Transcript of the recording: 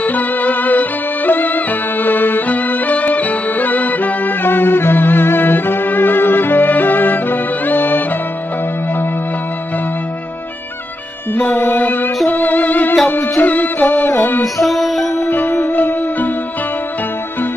樂哉救主降生。